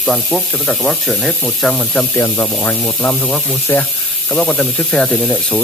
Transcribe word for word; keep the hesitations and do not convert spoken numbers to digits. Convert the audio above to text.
Toàn quốc cho tất cả các bác, chuyển hết một trăm phần trăm tiền và bảo hành một năm cho các bác mua xe. Các bác quan tâm đến chiếc xe thì liên hệ số.